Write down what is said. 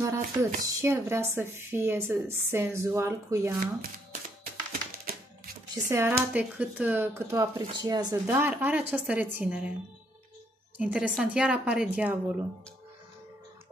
Doar atât. Și el vrea să fie senzual cu ea și să-i arate cât o apreciază, dar are această reținere. Interesant, iar apare diavolul.